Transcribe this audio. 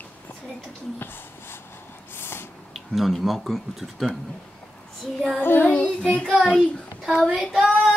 それ時に。何、マー君映りたいの？知らない世界食べたい。